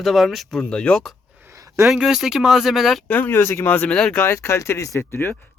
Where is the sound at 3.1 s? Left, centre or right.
Left.